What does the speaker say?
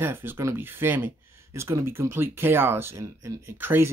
Death. It's going to be famine. It's going to be complete chaos and crazy.